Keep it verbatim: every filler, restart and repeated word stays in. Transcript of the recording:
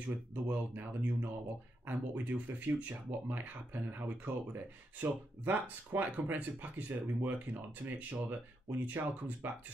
With the world now, the new normal, and what we do for the future, what might happen and how we cope with it. So that's quite a comprehensive package there that we've been working on to make sure that when your child comes back to